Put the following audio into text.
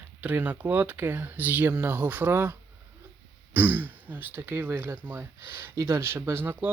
Три накладки, з'ємна гофра. Ось такий вигляд має. І далі без накладки.